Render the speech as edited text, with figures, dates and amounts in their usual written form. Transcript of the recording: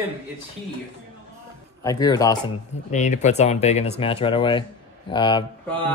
It's he. I agree with Austin. They need to put someone big in this match right away.